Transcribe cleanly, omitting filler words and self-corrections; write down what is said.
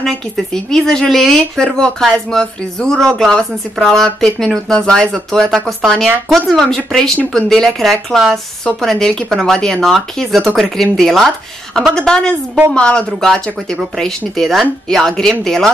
Ki ste si jih vi zaželeli. Prvo, kaj je z mojo frizuro, glavo sem si prala 5 minut nazaj, zato je tako stanje. Kot sem vam že prejšnji ponedeljek rekla, so ponedeljki ponavadi enaki, zato ker grem delat. Ampak danes bo malo drugače, kot je bilo prejšnji teden. Ja, grem delat.